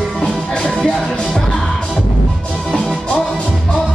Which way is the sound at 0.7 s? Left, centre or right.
Left.